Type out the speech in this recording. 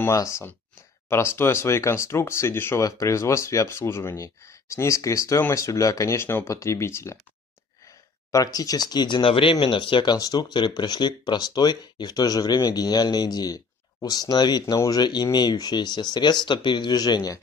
Массам. Простое в своей конструкции, дешевое в производстве и обслуживании, с низкой стоимостью для конечного потребителя. Практически единовременно все конструкторы пришли к простой и в то же время гениальной идее – установить на уже имеющиеся средства передвижения.